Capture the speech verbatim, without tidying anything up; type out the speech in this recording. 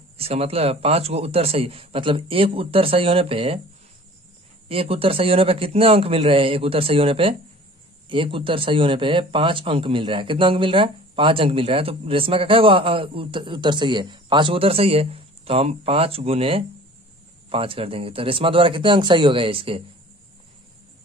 इसका मतलब पांच को उत्तर सही, मतलब एक उत्तर सही होने पे, एक उत्तर सही होने पे कितने अंक मिल रहे हैं? एक उत्तर सही होने पे, एक उत्तर सही होने पे पांच अंक मिल रहा है। कितना अंक मिल रहा है? पांच अंक मिल रहा है। तो रेशमा का क्या उत्तर सही है? पांच उत्तर सही है, तो हम पांच गुने पांच कर देंगे। तो रेशमा द्वारा कितने अंक सही हो गए इसके?